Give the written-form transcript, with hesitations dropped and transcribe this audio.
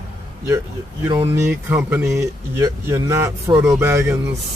You don't need company. You're not Frodo Baggins.